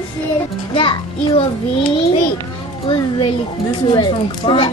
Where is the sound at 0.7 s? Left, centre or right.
Centre.